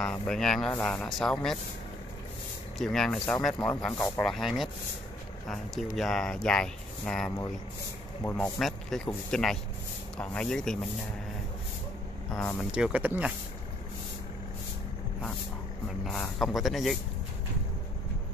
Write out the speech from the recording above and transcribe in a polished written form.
Bề ngang đó là 6 m, chiều ngang là 6 m, mỗi khoảng cột là 2 m, chiều dài là 11 m cái khu vực trên này. Còn ở dưới thì mình chưa có tính nha. Đó, mình không có tính ở dưới.